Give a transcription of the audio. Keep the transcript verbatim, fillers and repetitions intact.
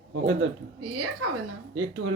ওকে তো একটু। এ খাবে না। একটু।